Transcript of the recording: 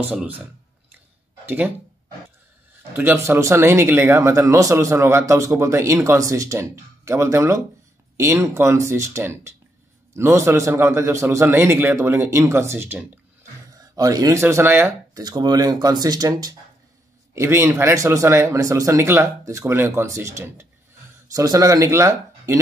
Solution, ठीक है। तो जब सोल्यूशन नहीं निकलेगा मतलब नो सोल्यूशन होगा, तब उसको बोलते हैं इनकॉन्सिस्टेंट। क्या बोलते हैं हम लोग? Inconsistent. No solution का मतलब जब सोल्यूशन नहीं निकलेगा तो बोलेंगे इनकॉन्सिस्टेंट, और यूनिक सोल्यूशन आया तो इसको बोलेंगे कंसिस्टेंट। ये भी इनफाइनाइट सोल्यूशन आया माने सोल्यूशन निकला तो इसको बोलेंगे कंसिस्टेंट। सोल्यूशन अगर निकला।